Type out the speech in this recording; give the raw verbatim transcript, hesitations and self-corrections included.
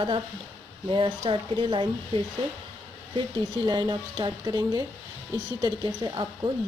बाद आप नया स्टार्ट करें लाइन फिर से, फिर तीसरी लाइन आप स्टार्ट करेंगे। इसी तरीके से आपको।